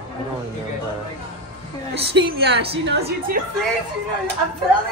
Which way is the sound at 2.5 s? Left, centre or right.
Right.